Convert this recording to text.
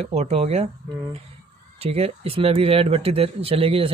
Auto हो गया, ठीक है। इसमें अभी रेड बत्ती चलेगी, जैसे।